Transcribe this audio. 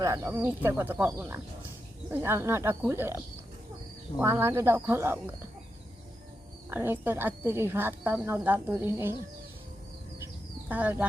মিথ্যে কথা কব না, ওই জানলাটা খুলে ও আমাকে দাও খোলাও। আমি তো রাত্রি ভাত না দাদুরি নেই, তাহলে।